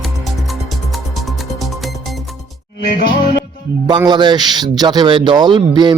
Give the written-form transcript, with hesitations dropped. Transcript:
বাংলাদেশ জাতীয়তাবাদী দল।